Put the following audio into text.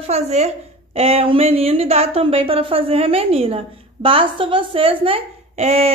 Fazer um menino e dá também para fazer a menina. Basta vocês, né?